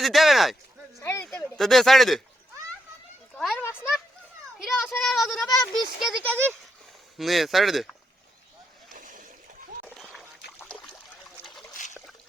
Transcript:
দিতে হবে না? তো দে, সাইডে দে। মাছ না ফিরে বছরের ওজন হবে 20 কেজি কেজি। নে, সাইডে দে।